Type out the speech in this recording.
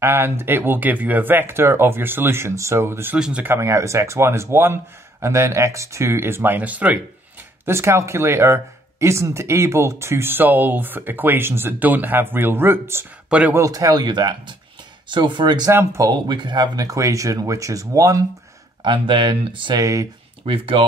And it will give you a vector of your solutions. So the solutions are coming out as x1 is 1, and then x2 is minus 3. This calculator isn't able to solve equations that don't have real roots, but it will tell you that. So for example, we could have an equation which is 1, and then say we've got